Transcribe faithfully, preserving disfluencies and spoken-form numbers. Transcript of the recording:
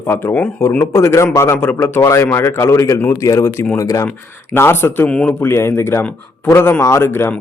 பார்த்துருவோம். ஒரு முப்பது கிராம் பாதாம் பருப்பில் தோராயமாக கலோரிகள் நூற்றி அறுபத்தி மூணு கிராம், நார்சத்து மூணு புள்ளி ஐந்து கிராம், புரதம் ஆறு கிராம்.